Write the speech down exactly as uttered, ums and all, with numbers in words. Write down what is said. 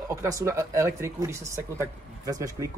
Okna jsou na elektriku, když se seknu, tak vezmeš kliku.